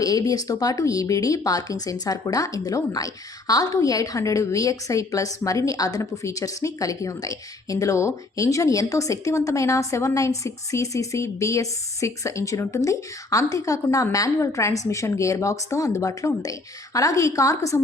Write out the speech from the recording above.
ABSతో పాటు EBD, parking sensor కూడా ఇందులో ఉన్నాయి. ఆల్టో 800 VXi plus మరిన్ని అదనపు ఫీచర్స్ని కలిగి ఉంది. ఇందులో ఇంజన్ ఎంతో శక్తివంతమైన 796 CCC BS6 engine ఉంటుంది. అంతేకాకుండా manual transmission gear బాక్స్తో అందుబాటులో ఉంది. అలాగే ఈ కార్కు